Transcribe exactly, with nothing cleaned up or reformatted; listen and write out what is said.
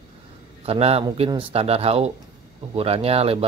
Karena mungkin standar H U ukurannya lebar.